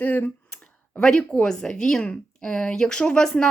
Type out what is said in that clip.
варикоза. Він, якщо у вас